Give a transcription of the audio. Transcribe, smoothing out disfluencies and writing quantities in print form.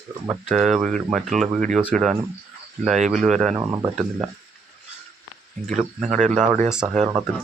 മറ്റുള്ള വീഡിയോസ് ഇടാനും ലൈവിൽ വരാനും ഒന്നും പറ്റുന്നില്ല. എങ്കിലും നിങ്ങളുടെ എല്ലാവരുടെയും സഹകരണത്തിൽ.